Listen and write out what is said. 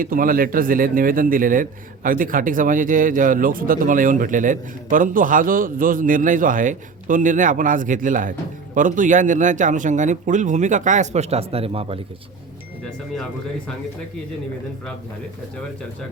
तुम्हाला लेटर्स दिले आहेत, निवेदन दिलेले आहेत, अगदी खाटीक समाजाचे लोकसुद्धा तुम्हाला येऊन भेटलेले आहेत. परंतु हा जो जो निर्णय जो आहे तो निर्णय आपण आज घेतलेला आहे, परंतु या निर्णयाच्या अनुषंगाने पुढील भूमिका काय स्पष्ट असणार आहे महापालिकेची? जसं मी अगोदरही सांगितलं की हे जे निवेदन प्राप्त झाले त्याच्यावर चर्चा.